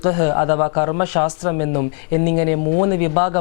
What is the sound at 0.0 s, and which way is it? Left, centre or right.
Speech, centre.